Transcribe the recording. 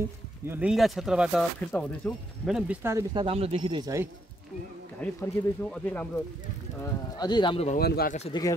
यो लिङ्गा क्षेत्रबाट फिर्ता हुँदैछौँ। म्याडम बिस्तारै बिस्तारै राम्रो देखिँदैछ है, हामी फर्किँदैछौँ, अझै राम्रो भगवान्को आकर्षण।